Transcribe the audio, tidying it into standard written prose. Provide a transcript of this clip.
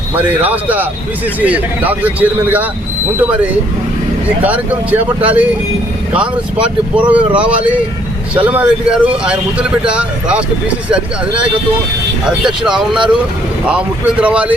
మరి రాష్ట్ర PCC doctor చైర్మన్గా ఉంటూ మరి ఈ కార్యక్రమం చేపట్టాలి. కాంగ్రెస్ పార్టీ పూర్వం రావాలి. చలమారెడ్డి గారు ఆయన ముద్దుల బిడ్డ రాష్ట్ర పిసిసి అధినాయకత్వం అధ్యక్షుడు ఉన్నారు. ఆ ముఖ్యమంత్రి అవ్వాలి.